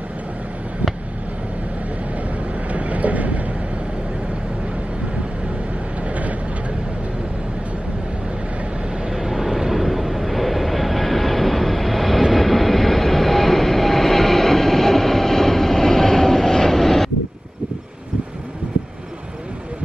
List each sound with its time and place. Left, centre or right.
2.7 s vehicle: right
6.0 s vehicle: right
9.1 s vehicle: centre